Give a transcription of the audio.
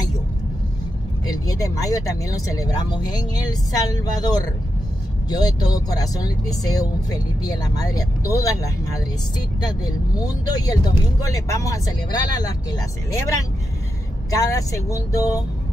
El 10 de mayo también lo celebramos en El Salvador. Yo de todo corazón les deseo un feliz Día de la Madre a todas las madrecitas del mundo. Y el domingo les vamos a celebrar a las que la celebran cada segundo.